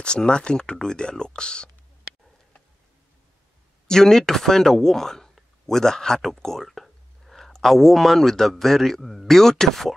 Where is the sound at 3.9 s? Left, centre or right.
Centre.